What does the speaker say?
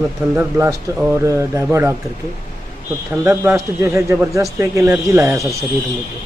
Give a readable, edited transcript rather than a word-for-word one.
Thunder blast और डायबाडॉक करके। तो थंडर ब्लास्ट जो है ज़बरदस्त एक एनर्जी लाया सर शरीर में।